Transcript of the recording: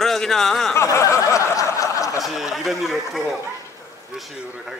그냥. 다시 이런 일이 없도록 열심히 노력하겠습니다.